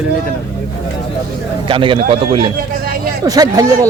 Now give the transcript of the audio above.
কানে কানে কত কইলেন? 60 ভাঙিয়ে।